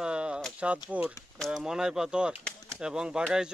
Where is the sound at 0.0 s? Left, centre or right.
Centre.